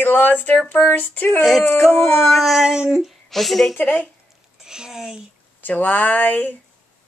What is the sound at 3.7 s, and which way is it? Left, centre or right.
Speech, left.